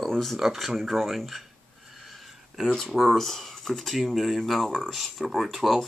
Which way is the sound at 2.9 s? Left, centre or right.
Centre.